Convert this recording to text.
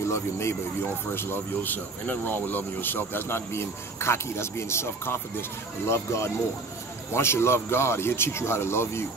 You love your neighbor if you don't first love yourself. Ain't nothing wrong with loving yourself. That's not being cocky. That's being self-confident. But love God more. Once you love God, he'll teach you how to love you.